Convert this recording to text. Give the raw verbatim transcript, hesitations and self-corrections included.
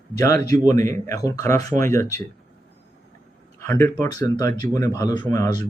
যার জীবনে এখন খারাপ সময় যাচ্ছে, হান্ড্রেড পারসেন্ট তার জীবনে ভালো সময় আসবে।